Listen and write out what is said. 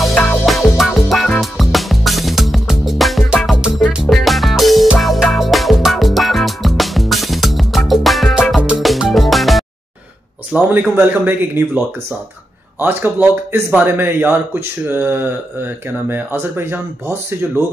अस्सलाम वालेकुम, welcome back एक न्यू ब्लॉग के साथ। आज का ब्लॉग इस बारे में यार कुछ क्या नाम है, अज़रबैजान बहुत से जो लोग।